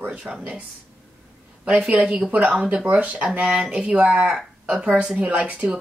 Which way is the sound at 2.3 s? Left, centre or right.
Right.